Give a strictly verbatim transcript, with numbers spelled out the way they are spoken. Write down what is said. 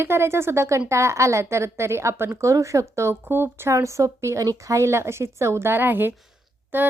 करायचा सुद्धा कंटाळा आला तर तरी आपण करू शकतो. खूप छान, सोपी आणि खायला अशी चवदार आहे. तर.